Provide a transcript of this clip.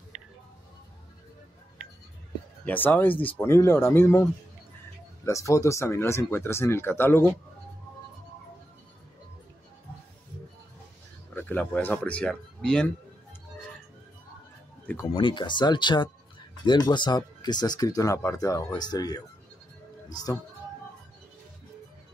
Ya sabes, disponible ahora mismo. Las fotos también las encuentras en el catálogo para que la puedas apreciar bien. Te comunicas al chat del WhatsApp que está escrito en la parte de abajo de este video. ¿Listo?